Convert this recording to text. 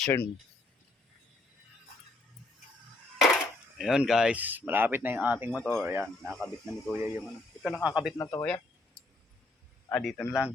Ayun guys, malapit na yung ating motor. Ayan, nakakabit na ni Kuya yung ano. Ito nakakabit na to, kuya. Ah, dito na lang.